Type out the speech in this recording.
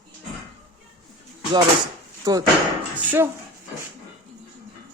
Зараз то все.